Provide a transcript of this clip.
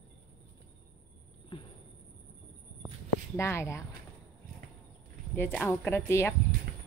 ได้แล้ว เดี๋ยวจะเอากระเจี๊ยบ